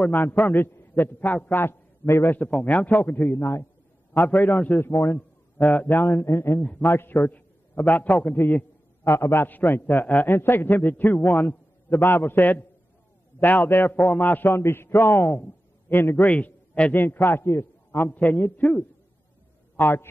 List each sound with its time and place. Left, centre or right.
0.0 s a man's voice: left
2.6 s a man's voice: left
4.9 s a man's voice: left
7.2 s a man's voice: left
9.0 s a man's voice: left
9.5 s a man's voice: left
16.3 s a man's voice: centre
16.9 s a man's voice: left
18.1 s a man's voice: left
19.8 s a man's voice: left